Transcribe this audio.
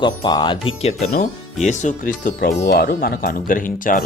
గొప్ప ఆధిక్యతను యేసుక్రీస్తు ప్రభువారు మనకు అనుగ్రహించారు.